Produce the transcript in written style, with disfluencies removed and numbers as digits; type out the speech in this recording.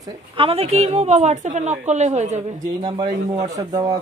আমাদের কি ইমো বা হোয়াটসঅ্যাপে নক করলে হয়ে যাবে? যে এই নাম্বারে ইমো হোয়াটসঅ্যাপ দেওয়া।